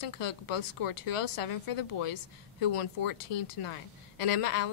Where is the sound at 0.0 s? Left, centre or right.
Left.